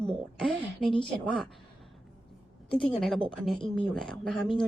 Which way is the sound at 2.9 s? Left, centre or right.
Centre.